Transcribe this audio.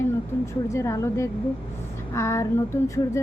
নতুন সূর্যের আলো দেখব। আর নতুন সূর্যের।